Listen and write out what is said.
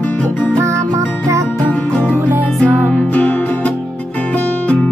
Ou pa mantè tankou lèzòm.